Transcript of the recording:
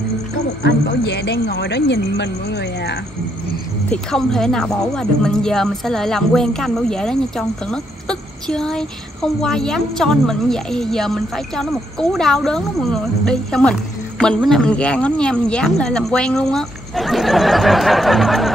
Có một anh bảo vệ đang ngồi đó nhìn mình mọi người à. Thì không thể nào bỏ qua được mình, giờ mình sẽ lại làm quen cái anh bảo vệ đó nha, cho thử nó tức chơi. Hôm qua dám cho mình vậy thì giờ mình phải cho nó một cú đau đớn đó mọi người. Đi theo mình. Mình bữa nay mình gan lắm nha, mình dám lại làm quen luôn á.